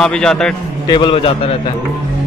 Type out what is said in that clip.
भी जाता है, टेबल बजाता रहता है।